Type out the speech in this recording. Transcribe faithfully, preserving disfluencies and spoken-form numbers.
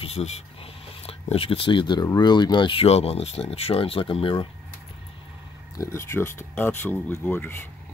As you can see, it did a really nice job on this thing. It shines like a mirror. It is just absolutely gorgeous.